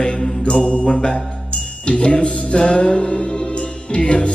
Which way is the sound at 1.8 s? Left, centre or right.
Left.